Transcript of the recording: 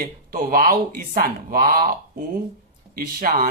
તો વાવ ઈશાન, વા ઉ ઈશાન.